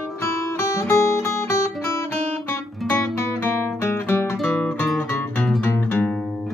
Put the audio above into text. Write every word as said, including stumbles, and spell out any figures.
(no speech)